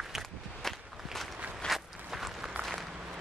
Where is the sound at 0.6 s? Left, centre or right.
Centre.